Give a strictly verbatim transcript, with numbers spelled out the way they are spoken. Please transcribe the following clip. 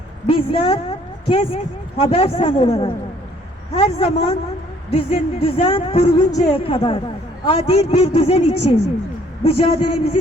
Bizler KESK Haber-Sen olarak her zaman düzen, düzen kuruluncaya kadar adil bir düzen için mücadelemizi.